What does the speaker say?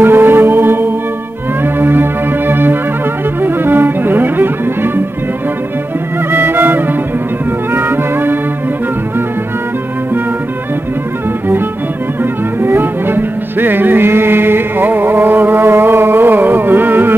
Seni aradım.